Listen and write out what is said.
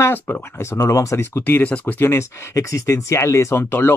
Pero bueno, eso no lo vamos a discutir, esas cuestiones existenciales, ontológicas.